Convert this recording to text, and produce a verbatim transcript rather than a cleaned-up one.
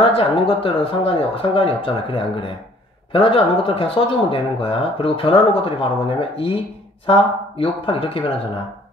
변하지 않는 것들은 상관이, 상관이 없잖아. 그래, 안 그래? 변하지 않는 것들은 그냥 써주면 되는 거야. 그리고 변하는 것들이 바로 뭐냐면 이, 사, 육, 팔 이렇게 변하잖아.